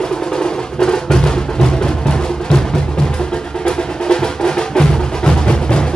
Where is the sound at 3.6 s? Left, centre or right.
Left.